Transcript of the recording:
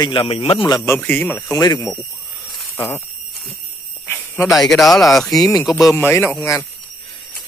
Là mình mất một lần bơm khí mà lại không lấy được mủ. Đó. Nó đầy cái đó là khí mình có bơm mấy nó cũng không ăn.